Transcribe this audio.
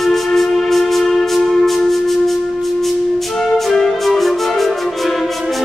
(no speech)